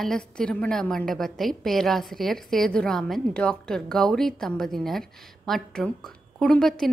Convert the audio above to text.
Palace திருமண மண்டபத்தை பேராசிரியர் சேதுராமன், டாக்டர் கௌரி தம்பதியினர் மற்றும் குடும்பத்தினர்.